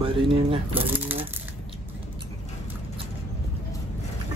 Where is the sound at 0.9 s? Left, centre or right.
Centre.